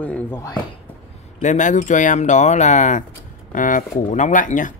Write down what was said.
Vòi. Lên mã giúp cho em đó là củ nóng lạnh nhá.